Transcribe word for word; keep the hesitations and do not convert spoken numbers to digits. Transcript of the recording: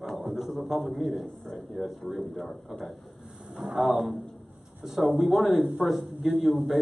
Wow, and this is a public meeting, right? Yeah, it's really dark. Okay. Um, so we wanted to first give you